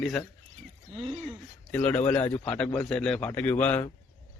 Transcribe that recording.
Sir તેલો double. હજુ ફાટક બંધ છે એટલે ફાટક ઊભા.